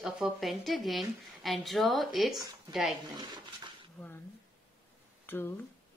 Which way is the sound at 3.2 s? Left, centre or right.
Centre.